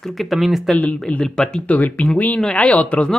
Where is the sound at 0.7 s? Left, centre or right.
Left.